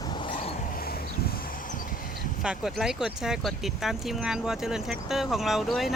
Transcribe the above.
ฝากกดไลค์กดแชร์กดติดตามทีมงานวอเจริญแทรกเตอร์ของเราด้วย